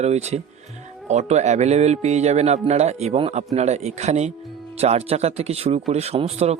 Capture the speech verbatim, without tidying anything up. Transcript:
রয়েছে। Auto available পেয়ে যাবেন আপনারা এবং আপনারা এখানে চার চাকা থেকে শুরু করে সমস্ত রকম।